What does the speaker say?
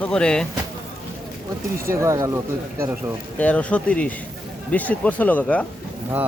করে? ওই 30 টাকা হয়ে গেল তো 1300। 1330। বৃষ্টি পড়ছিল কাকা? হ্যাঁ।